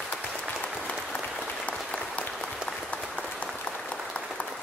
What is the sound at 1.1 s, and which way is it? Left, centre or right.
Applause, left.